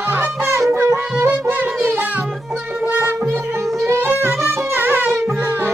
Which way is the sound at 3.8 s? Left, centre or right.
Right.